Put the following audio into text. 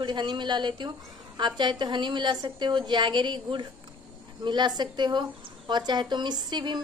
थोड़ी हनी मिला लेती हूँ। आप चाहे तो हनी मिला सकते हो, जैगरी गुड़ मिला सकते हो, और चाहे तो मिश्री भी।